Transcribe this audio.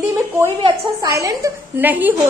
में कोई भी अक्षर साइलेंट नहीं होता।